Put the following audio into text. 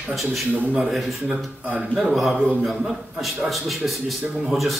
Açılışında bunlar ehl-i sünnet alimler, Vahabi olmayanlar. İşte açılış vesilesiyle bunun hocası.